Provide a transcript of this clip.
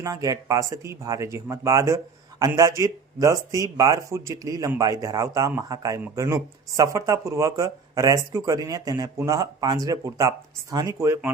Gate પાસેથી ભારે જહેમત બાદ અંદાજિત 10થી 12 ફૂટ જેટલી લંબાઈ ધરાવતા મહાકાય મગરનું સફળતાપૂર્વક રેસ્ક્યુ કરીને તેને પુનઃ પાંજરે પૂરતા સ્થાનિકોએ પણ.